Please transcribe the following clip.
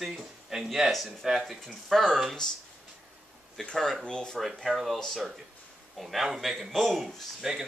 And yes, in fact, it confirms the current rule for a parallel circuit. Oh, now we're making moves, making